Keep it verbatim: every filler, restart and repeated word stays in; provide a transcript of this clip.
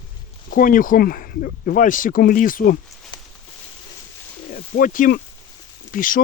Конюхом, вальщиком лісу. Потім пішов.